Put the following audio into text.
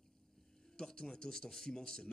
Portons un toast en fumant ce.